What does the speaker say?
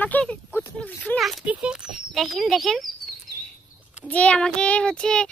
আমাকে কুতুন আসতেছে, দেখেন দেখেন যে আমাকে হচ্ছে।